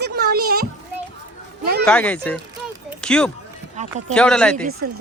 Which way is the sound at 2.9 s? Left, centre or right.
Centre.